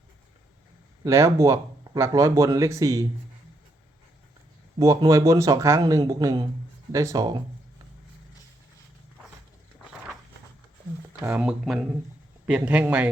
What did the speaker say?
แล้วบวกหลักร้อยบนเลข 4 บวกหน่วยบน 2 ครั้ง 1 บวก 1 ได้ 2 หมึกมันเปลี่ยนแท่งใหม่